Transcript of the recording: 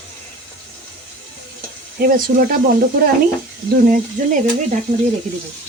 এবার চুলোটা বন্ধ করে আমি 2 মিনিটের জন্য এভাবে ঢাকনা দিয়ে রেখে দেবো।